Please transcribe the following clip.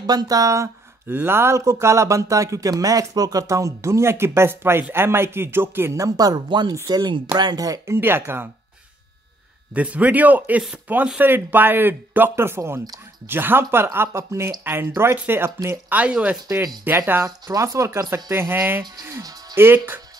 बनता, लाल को काला बनता, क्योंकि मैं एक्सप्लोर करता हूं दुनिया की best price MI की, जो कि number 1 selling brand है इंडिया का। This video is sponsored by Doctor Phone, जहां पर आप अपने एंड्रॉयड से अपने iOS पे डेटा ट्रांसफर कर सकते हैं एक।